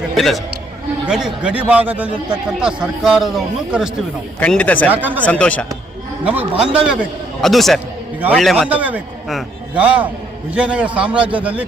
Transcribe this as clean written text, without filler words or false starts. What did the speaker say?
ಖಂಡಿತ ಸರ್. ಗಡಿ ಭಾಗದಲ್ಲಿರ್ತಕ್ಕಂಥ ಸರ್ಕಾರದವ್ರನ್ನು ಕರೆಸ್ತೀವಿ ನಾವು. ಖಂಡಿತ ಸರ್. ಯಾಕಂದ್ರೆ ಸಂತೋಷ. ನಮಗೆ ಬಾಂಧವ್ಯ ಬೇಕು. ಅದು ಸರ್. ಈಗ ಒಳ್ಳೆ ಮಾತು. ಬಾಂಧವ್ಯ ಬೇಕು. ಈಗ ವಿಜಯನಗರ ಸಾಮ್ರಾಜ್ಯದಲ್ಲಿ.